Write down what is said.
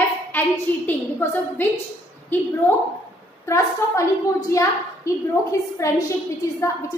And cheating, because of which he broke trust of Ali Cogia, he broke his friendship, which is